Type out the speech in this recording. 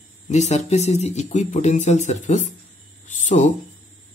This surface is the equipotential surface, so